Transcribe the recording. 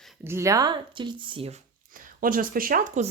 Для тільців. Отже, спочатку.